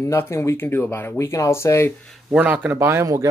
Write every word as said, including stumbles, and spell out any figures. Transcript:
Nothing we can do about it. We can all say we're not gonna buy them. We'll get